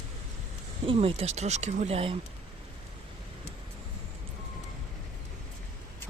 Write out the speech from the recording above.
І ми теж трошки гуляємо.